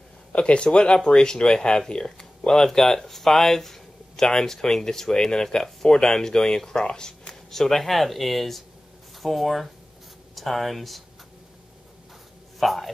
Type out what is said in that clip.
Okay, so what operation do I have here? Well, I've got 5 dimes coming this way, and then I've got 4 dimes going across. So what I have is 4 times 5.